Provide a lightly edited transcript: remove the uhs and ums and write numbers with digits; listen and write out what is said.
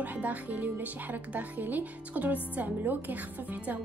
جرح داخلي ولا شي حرق داخلي تقدروا تستعملوه، كيخفف حتى هو.